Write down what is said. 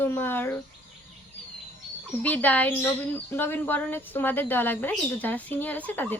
তোমার বিদায়, নবীন বরণে তোমাদের দেওয়া লাগবে না, কিন্তু যারা সিনিয়র আছে তাদের।